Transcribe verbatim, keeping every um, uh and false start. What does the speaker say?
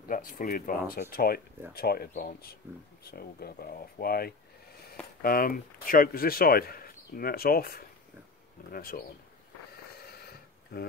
That's fully advanced, so tight, Yeah. tight advance. Mm. So we'll go about halfway. Um, choke is this side, and that's off, Yeah. and that's on.